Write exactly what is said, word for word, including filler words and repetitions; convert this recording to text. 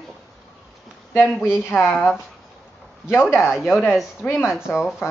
Then we have Yoda. Yoda is three months old from